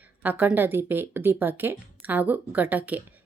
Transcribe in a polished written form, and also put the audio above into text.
ಅಖಂಡ ದೀಪಕ್ಕೆ ಹಾಗೂ ಘಟಕ್ಕೆ.